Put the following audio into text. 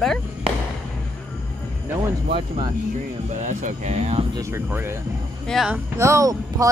No one's watching my stream, but that's okay. I'm just recording it. Yeah. No, probably.